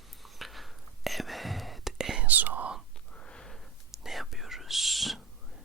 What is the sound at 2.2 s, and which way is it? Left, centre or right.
Whispering, right.